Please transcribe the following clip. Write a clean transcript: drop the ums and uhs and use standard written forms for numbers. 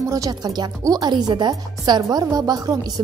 Murojaat qilgan. U arizada Sarvar va Bahrom ismli.